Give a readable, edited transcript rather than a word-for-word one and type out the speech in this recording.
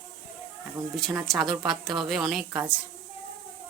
এখন বিছানার চাদর পাততে হবে, অনেক কাজ।